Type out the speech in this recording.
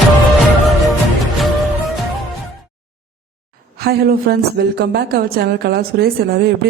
Hi hello friends, welcome back our channel Kala Suresh. எல்லாரும் எப்படி